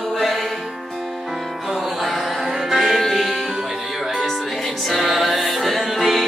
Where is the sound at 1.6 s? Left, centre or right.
Centre.